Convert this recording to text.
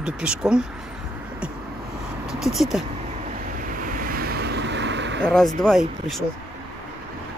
Пешком. Тут идти-то. Раз, два и пришел.